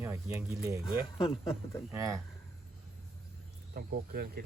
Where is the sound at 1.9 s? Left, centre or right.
Centre.